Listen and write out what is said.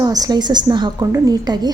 ಆ ಸ್ಲೈಸಸ್ನ ಹಾಕ್ಕೊಂಡು ನೀಟಾಗಿ.